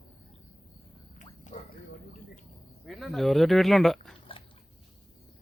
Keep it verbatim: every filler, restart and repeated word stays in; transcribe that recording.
George കുട്ടി വീട്ടിലുണ്ട്.